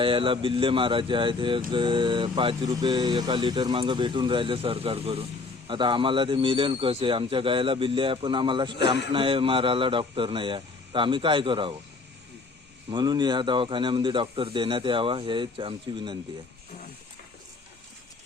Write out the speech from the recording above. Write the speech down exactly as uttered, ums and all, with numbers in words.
गायाला बिल्ले मारायचे आहेत, हे ग- पाच रुपये एका लिटर मागं भेटून राहिले सरकारकडून. आता आम्हाला ते मिळेल कसे? आमच्या गायाला बिल्ले आहे, पण आम्हाला स्टॅम्प नाही मारायला, डॉक्टर नाही आहे, तर आम्ही काय करावं? म्हणून या दवाखान्यामध्ये डॉक्टर देण्यात यावा, हेच आमची विनंती आहे.